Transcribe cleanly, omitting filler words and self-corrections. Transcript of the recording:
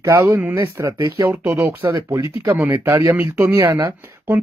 En una estrategia ortodoxa de política monetaria miltoniana con